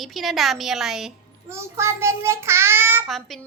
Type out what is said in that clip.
พี่นาดามีอะไร มีความเป็นมิตรครับ ความเป็น